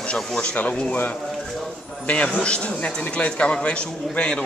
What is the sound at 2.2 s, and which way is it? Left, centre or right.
A man's voice, left.